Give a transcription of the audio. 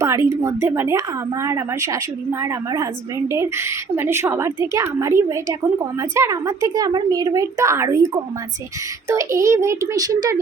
বাড়ির মধ্যে, মানে আমার শাশুড়ি মার, আমার হাজব্যান্ডের, মানে সবার থেকে আমারই ওয়েট এখন কম আছে, আর আমার থেকে আমার মেয়ের ওয়েট তো আরোই কম আছে। তো এই ওয়েট মেশিনটা।